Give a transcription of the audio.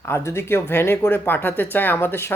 আর যদি কেউ ভ্যানে করে পাঠাতে চায় আমাদের সাথে।